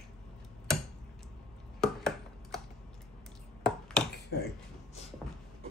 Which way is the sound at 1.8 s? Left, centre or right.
Centre.